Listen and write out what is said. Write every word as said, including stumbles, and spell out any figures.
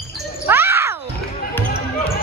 Wow!